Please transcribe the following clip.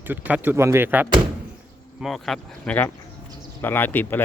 ชุดคลัตช์ชุด one way คลัตช์ หม้อคลัตช์นะครับ ละลายติดไปแล้ว